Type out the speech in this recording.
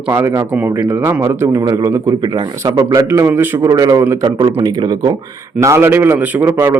பாதுகாக்கும் அப்படின்றது தான் மருத்துவ நிபுணர்கள் வந்து குறிப்பிட்றாங்க. ஸோ அப்போ பிளட்டில் வந்து சுகருடைய அளவை வந்து கண்ட்ரோல் பண்ணிக்கிறதுக்கும், நாளடைவில் அந்த சுகர் ப்ராப்ளம்.